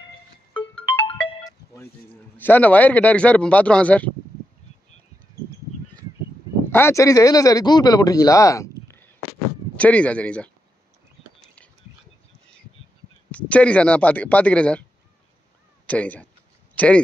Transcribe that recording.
Sir இந்த wire கட்டாக இருக்குது சார், இப்போ பார்த்துருவாங்க சார். ஆ சரிங்க சார். இல்லை சார், கூகுள் பேயில் போட்டிருக்கீங்களா? சரிங்க சார், சரிங்க சார், சரிங்க சார், நான் பார்த்துக்கிறேன் சார். சரிங்க சார், சரிங்க.